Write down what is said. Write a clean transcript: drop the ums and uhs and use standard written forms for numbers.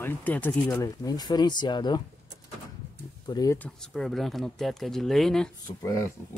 Olha o teto aqui, galera. Bem diferenciado, ó. Preto, super branca no teto, que é de lei, né? Super.